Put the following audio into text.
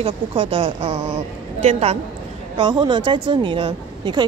个顾客的订单，然后呢，在这里呢，你可以。